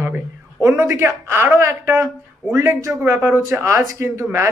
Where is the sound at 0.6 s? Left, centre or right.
Right.